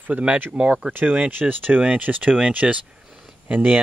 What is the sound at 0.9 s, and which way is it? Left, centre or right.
Speech, right.